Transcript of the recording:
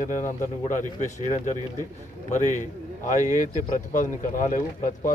అందరినీ కూడా రిక్వెస్ట్ చేయడం జరిగింది. మరి ఆ ఏదైతే ప్రతిపాదన ఇంకా రాలేవు.